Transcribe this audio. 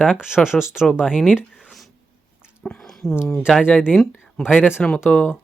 সশস্ত্র বাহিনীর যায় যায় দিন ভাইরাসের মতো।